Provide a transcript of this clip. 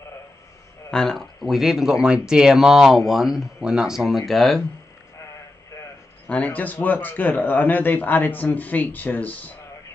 And we've even got my DMR one when that's on the go. And it just works good. I know they've added some features.